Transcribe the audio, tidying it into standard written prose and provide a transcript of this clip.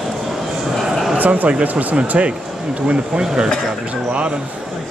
It sounds like that's what it's going to take to win the point guard job. There's a lot of